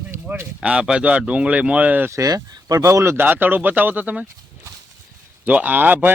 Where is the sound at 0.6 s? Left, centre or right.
Centre.